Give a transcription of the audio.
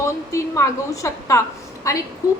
2-3 मागवू शकता आणि खूप.